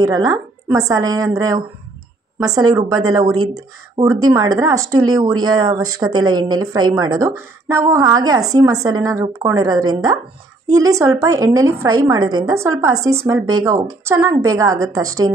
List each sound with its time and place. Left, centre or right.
0.0 s speech: centre